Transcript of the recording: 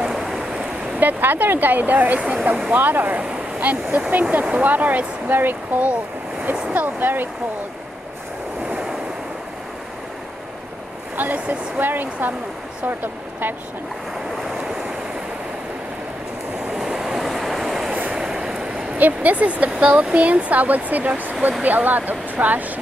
That other guy there is in the water, and to think that the water is very cold, it's still very cold. Unless it's wearing some sort of protection. If this is the Philippines, I would say there would be a lot of trash.